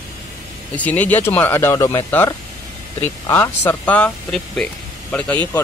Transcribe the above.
Di sini dia cuma ada odometer, trip A serta trip B. Balik lagi ke